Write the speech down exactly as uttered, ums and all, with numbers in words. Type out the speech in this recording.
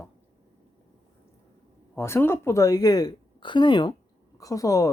아, 생각보다 이게 크네요. 커서.